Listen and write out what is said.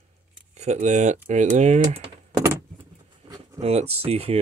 Cut that right there. Now let's see here.